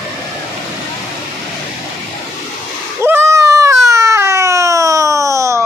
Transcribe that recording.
Wow!